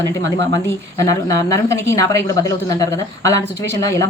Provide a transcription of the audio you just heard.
అంటే మంది మంది నరుని కనికి నాపరాయి కూడా బద్దలవుతుంది అంటారు కదా, అలాంటి సిచ్యువేషన్లో ఎలా.